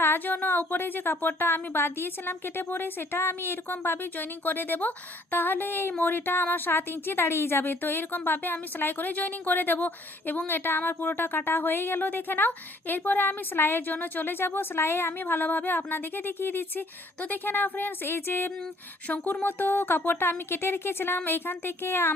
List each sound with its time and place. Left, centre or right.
0.0 s a woman's voice: left
19.0 s a woman's voice: left